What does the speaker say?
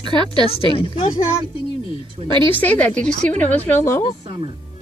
Crop dusting. No, it's not. Why do you say that? Did you see when it was real low?